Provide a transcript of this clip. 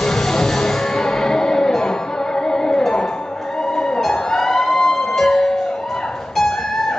(no speech)